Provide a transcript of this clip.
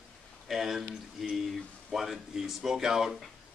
And he spoke out.